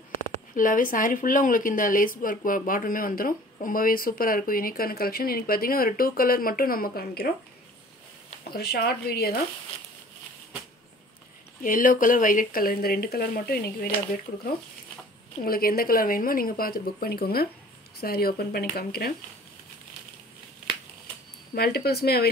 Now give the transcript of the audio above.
ஃபுல்லாகவே சாரீ ஃபுல்லாக உங்களுக்கு இந்த லேஸ் ஒர்க் பார்டருமே வந்துடும். ரொம்பவே சூப்பராக இருக்கும், யூனிக்கான கலெக்ஷன். எனக்கு பார்த்தீங்கன்னா ஒரு 2 கலர் மட்டும் நம்ம காமிக்கிறோம். ஒரு ஷார்ட் வீடியோ தான். Yellow colour, violet colour, இந்த ரெண்டு கலர் மட்டும் இன்றைக்கி வீடியோ அப்டேட் கொடுக்குறோம். உங்களுக்கு எந்த கலர் வேணுமோ நீங்கள் பார்த்து புக் பண்ணிக்கோங்க. சாரீ ஓப்பன் பண்ணி காமிக்கிறேன். மல்டிபிள்ஸுமே.